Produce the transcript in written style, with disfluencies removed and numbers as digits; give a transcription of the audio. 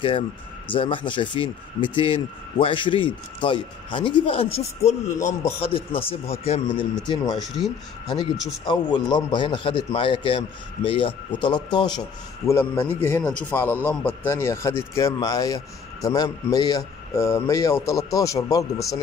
كام؟ زي ما إحنا شايفين 220. طيب هنيجي بقى نشوف كل لمبة خدت نصيبها كام من ال 220. هنيجي نشوف أول لمبة هنا خدت معايا كام؟ 113. ولما نيجي هنا نشوف على اللمبة الثانية خدت كام معايا، تمام، 113 برضو، بس.